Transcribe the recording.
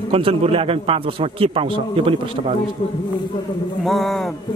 कञ्चनपुरले आगामी 5 वर्षमा के पाउँछ, यो पनि प्रश्न पार्नुहोस्। म।